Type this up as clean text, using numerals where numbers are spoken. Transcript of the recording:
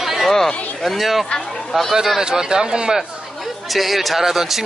안녕. 아까 전에 저한테 한국말 제일 잘하던 친구.